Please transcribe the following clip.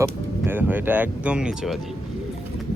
এই দেখো, এটা একদম নিচে বাজি।